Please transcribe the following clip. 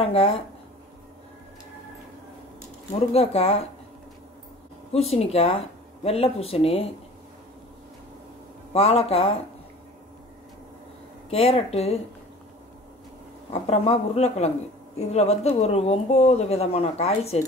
முருங்கைக்காய், பூசணிக்காய், வெள்ளை பூசணி, வாழைக்காய், கேரட்டு, அப்புறமா உருளைக்கிழங்கு. இதில் வந்து ஒரு 9 விதமான காய்.